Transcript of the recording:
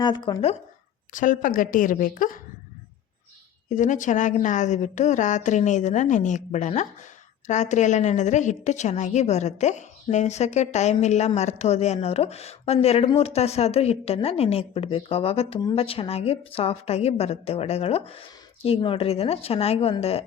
ನಾದ್ಕೊಂಡು ಸ್ವಲ್ಪ ಗಟ್ಟಿ ಇರಬೇಕು. ಇದನ್ನು ಚೆನ್ನಾಗಿ ನಾದಿಬಿಟ್ಟು ರಾತ್ರಿನೇ ಇದನ್ನು ನೆನೆಯಕ್ಕೆ ಬಿಡೋಣ. ರಾತ್ರಿ ಎಲ್ಲ ನೆನೆದ್ರೆ ಹಿಟ್ಟು ಚೆನ್ನಾಗಿ ಬರುತ್ತೆ. ನೆನೆಸೋಕ್ಕೆ ಟೈಮ್ ಇಲ್ಲ, ಮರ್ತು ಹೋದೆ ಅನ್ನೋರು ಒಂದು 2-3 ತಾಸಾದರೂ ಹಿಟ್ಟನ್ನು ನೆನೆಯಕ್ಕೆ ಬಿಡಬೇಕು. ಆವಾಗ ತುಂಬ ಚೆನ್ನಾಗಿ ಸಾಫ್ಟಾಗಿ ಬರುತ್ತೆ ವಡೆಗಳು. ಈಗ ನೋಡಿರಿ, ಇದನ್ನು ಚೆನ್ನಾಗಿ ಒಂದು